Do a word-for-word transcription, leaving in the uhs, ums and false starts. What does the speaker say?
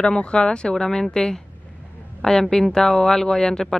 Mojada, seguramente hayan pintado algo, hayan reparado.